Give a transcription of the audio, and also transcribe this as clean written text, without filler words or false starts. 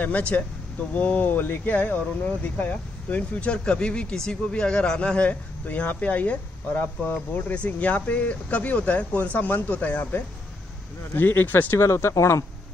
MH है, तो वो लेके आए और उन्होंने दिखाया। तो इन फ्यूचर कभी भी किसी को भी अगर आना है तो यहाँ पे आइए। और आप बोट रेसिंग यहाँ पे कभी होता है, कौन सा मंथ होता है यहाँ पे? ये एक फेस्टिवल होता है ओणम।